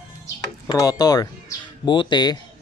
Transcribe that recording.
rotor. Buti.